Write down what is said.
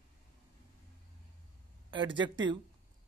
Adjective.